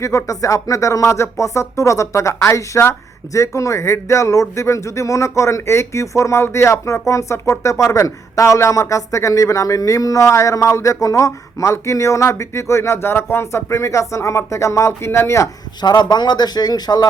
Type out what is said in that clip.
করতেছি আপনাদের মাঝে 75,000 টাকা। আইসা যে কোনো হেড দেওয়া লোড দিবেন। যদি মনে করেন এই Q4 মাল দিয়ে আপনারা কনসার্ট করতে পারবেন, তাহলে আমার কাছ থেকে নেবেন। আমি নিম্ন আয়ের মাল দিয়ে কোনো মাল কিনিও না, বিক্রি করি না। যারা কনসার্ট প্রেমিক আছেন, আমার থেকে মাল কিনা নিয়ে সারা বাংলাদেশে ইনশাল্লাহ।